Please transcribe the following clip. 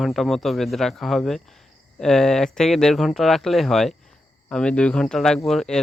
ঘন্টা মতো বেঁধে রাখা হবে। 1 থেকে 1.5 ঘন্টা রাখলে হয়, আমি 2 ঘন্টা রাখবো। এর।